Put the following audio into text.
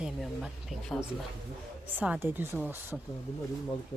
Sevmiyorum ben pek fazla. Sade düz olsun. Bunlar benim aldıklarım.